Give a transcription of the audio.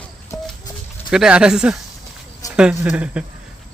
그래, 알았어.